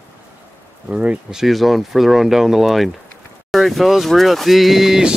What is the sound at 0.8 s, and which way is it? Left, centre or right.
Speech, centre.